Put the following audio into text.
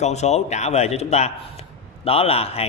Con số trả về cho chúng ta, đó là hàng.